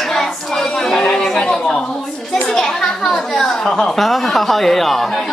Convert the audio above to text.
大家你干什么？这是给浩浩的。浩浩啊，浩浩也有。